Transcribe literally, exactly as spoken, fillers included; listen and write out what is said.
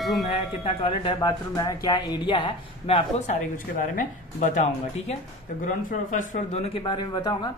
Room है, कितना toilet है, बाथरूम है, क्या एरिया है, मैं आपको सारे कुछ के बारे में बताऊंगा, ठीक है। तो ground floor first floor दोनों के बारे में बताऊंगा।